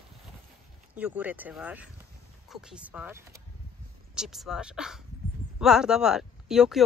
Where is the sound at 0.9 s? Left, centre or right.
Centre.